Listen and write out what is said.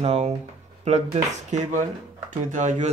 Now plug this cable to the